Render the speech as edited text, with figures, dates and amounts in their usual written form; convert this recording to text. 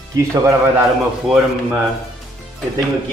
Que isto agora vai dar uma forma. Eu tenho aqui.